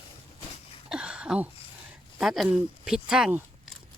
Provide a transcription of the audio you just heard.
เอาตัดอันผิดทาง